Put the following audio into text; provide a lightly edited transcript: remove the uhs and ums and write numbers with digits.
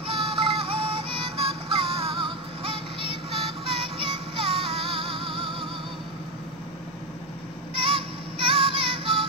Got her head in the clouds, and she's not backing down. This girl is on.